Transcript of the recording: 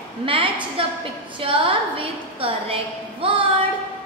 Match the picture with correct word.